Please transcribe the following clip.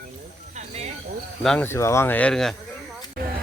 வாங்க சிவா, வாங்க ஏறுங்க.